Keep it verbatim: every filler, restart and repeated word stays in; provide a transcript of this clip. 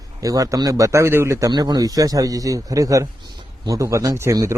એકવાર તમને બતાવી દઉં એટલે તમને પણ વિશ્વાસ આવી જશે કે ખરેખર મોટું પતંગ છે મિત્રો.